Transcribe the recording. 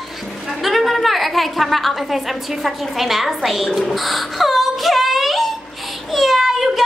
No, no, no, no, no. Okay, camera out my face. I'm too fucking famous. Like, okay. Yeah, you